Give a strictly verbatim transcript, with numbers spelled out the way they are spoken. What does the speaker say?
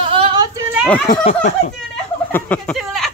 เออเออจื้อแล้ว จื้อแล้ว จื้อแล้ว.